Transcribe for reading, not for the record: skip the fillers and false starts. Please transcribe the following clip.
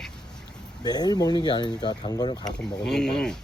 매일 먹는 게 아니니까 단 거는 가끔 먹어도 돼.